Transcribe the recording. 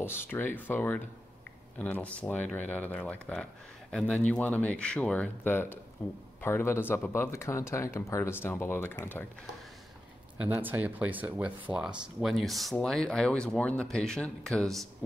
Straight forward, and it'll slide right out of there like that. And then you want to make sure that part of it is up above the contact and part of it's down below the contact. And that's how you place it with floss. When you slide, I always warn the patient, because